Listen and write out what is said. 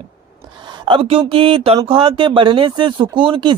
अब क्योंकि तनख्वाह के बढ़ने से सुकून की।